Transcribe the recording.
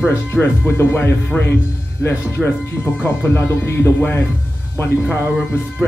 Fresh dress with the wire frames. Less stress, keep a couple, I don't need a wife. Money, power and respect.